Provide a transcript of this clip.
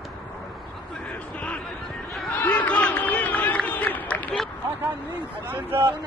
Hakan links.